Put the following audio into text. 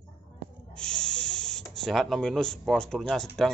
Sehat no minus, posturnya sedang.